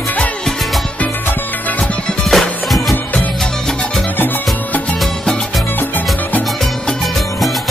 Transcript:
(no speech)